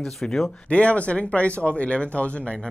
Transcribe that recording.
This video, they have a selling price of 11,900.